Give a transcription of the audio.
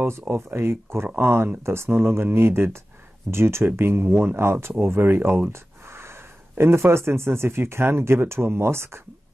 Of a Quran that's no longer needed due to it being worn out or very old. In the first instance, if you can, give it to a mosque.